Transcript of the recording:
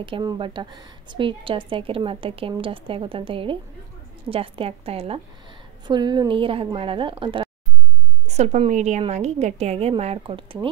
ಕೆಮ್ಮು, but sweet ಜಾಸ್ತಿ ಹಾಕಿದ್ರೆ ಮತ್ತೆ ಕೆಮ್ಮು ಜಾಸ್ತಿ ಆಗುತ್ತೆ ಅಂತ ಹೇಳಿ ಜಾಸ್ತಿ ಆಗ್ತಾಯಿಲ್ಲ. ಫುಲ್ಲು ನೀರಾಗಿ ಮಾಡಲ್ಲ, ಒಂಥರ ಸ್ವಲ್ಪ ಮೀಡಿಯಮ್ ಆಗಿ ಗಟ್ಟಿಯಾಗಿ ಮಾಡಿಕೊಡ್ತೀನಿ.